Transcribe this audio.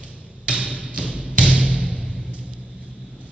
(no speech)